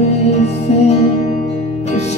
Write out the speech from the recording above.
Everything.